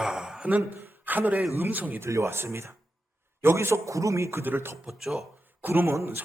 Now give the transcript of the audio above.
하는 하늘의 음성이 들려왔습니다. 여기서 구름이 그들을 덮었죠. 구름은